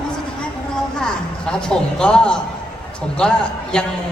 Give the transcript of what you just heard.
สุดท้ายของเราค่ะ ครับผมก็ยัง